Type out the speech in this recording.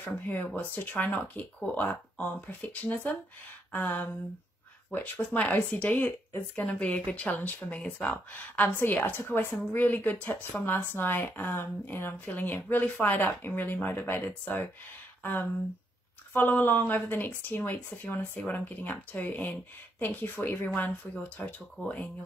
From her was to try not get caught up on perfectionism, which with my OCD is going to be a good challenge for me as well. So yeah, I took away some really good tips from last night, and I'm feeling, yeah, really fired up and really motivated. So follow along over the next 10 weeks if you want to see what I'm getting up to, and thank you for everyone for your tautoko and your